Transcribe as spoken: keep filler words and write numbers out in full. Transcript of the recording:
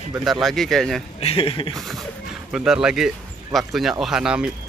Bentar lagi kayaknya. Bentar lagi waktunya Ohanami.